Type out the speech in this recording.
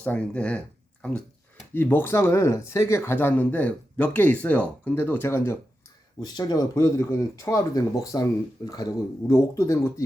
먹상인데 이 먹상을 3개 가져왔는데 몇 개 있어요. 근데도 제가 이제 우리 시청자들 보여드릴 거는 청화로 된 거 먹상을 가지고 우리 옥도 된 것도.